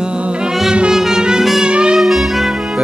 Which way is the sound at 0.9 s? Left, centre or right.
Centre.